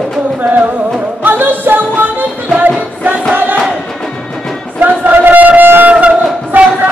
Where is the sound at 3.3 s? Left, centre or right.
Right.